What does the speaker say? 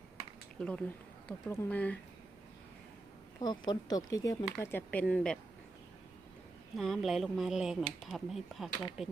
หล่นตกลงมา พอฝนตกเยอะๆมันก็จะเป็นแบบ น้ำไหลลงมาแรงหน่อยทำให้ผักเราเป็น